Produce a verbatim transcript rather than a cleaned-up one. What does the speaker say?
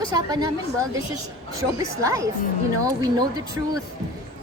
Usapan namin, well, this is showbiz life. You know, we know the truth.